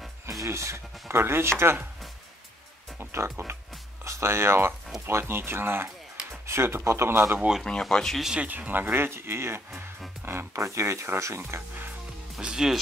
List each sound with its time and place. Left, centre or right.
0.3 s speech: right
3.0 s speech: right
7.6 s speech: centre
8.4 s speech: right
12.4 s speech: centre